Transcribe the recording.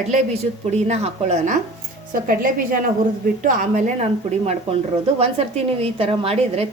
ಕಡಲೆ ಬೀಜದ ಪುಡಿನ ಹಾಕ್ಕೊಳ್ಳೋಣ. ಸೊ ಕಡಲೆ ಬೀಜನ ಹುರಿದ್ಬಿಟ್ಟು ಆಮೇಲೆ ನಾನು ಪುಡಿ ಮಾಡ್ಕೊಂಡಿರೋದು. ಒಂದು ಸರ್ತಿ ನೀವು ಈ ಥರ ಮಾಡಿದರೆ.